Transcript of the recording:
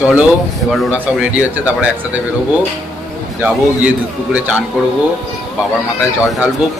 চলো এবার ওরা সব রেডি হচ্ছে, তারপরে একসাথে বেরোবো, যাবো গিয়ে দুধপুকুরে চান করবো, বাবার মাথায় জল ঢালবো।